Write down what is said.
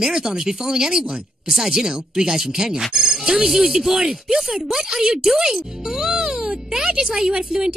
Marathoners be following anyone. Besides, you know, three guys from Kenya. Tell me she was deported. Buford, what are you doing? Oh, that is why you are fluent.